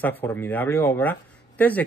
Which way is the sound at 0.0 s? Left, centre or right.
Centre.